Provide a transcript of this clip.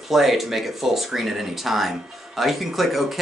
Play to make it full screen at any time. You can click OK.